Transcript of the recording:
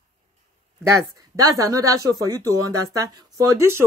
That's another show for you to understand. For this show.